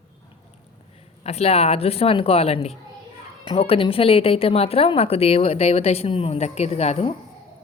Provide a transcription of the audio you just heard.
అసలు అదృష్టం అనుకోవాలండి. ఒక నిమిషం లేట్ అయితే మాత్రం మాకు దైవ దర్శనం దక్కేది కాదు.